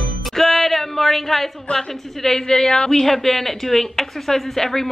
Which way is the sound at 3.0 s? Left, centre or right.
Centre.